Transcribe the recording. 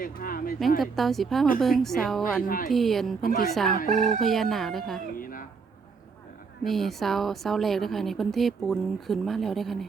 แมงตับเต่าสิพามาเบิ่งเสาอันที่อันเพิ่นสิสร้างปู่พญานาคเด้อค่ะ นี่เสาแรกเด้อค่ะนี่เพิ่นเทปูนขึ้นมาแล้วเด้อค่ะนี่